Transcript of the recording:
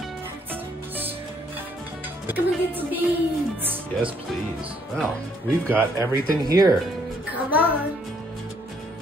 Come and get some beads. Yes, please. Well, we've got everything here. Come on.